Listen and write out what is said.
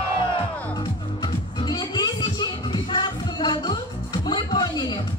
В 2015 году мы поняли,